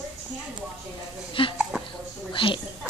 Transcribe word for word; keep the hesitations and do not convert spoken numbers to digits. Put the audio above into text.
Wait.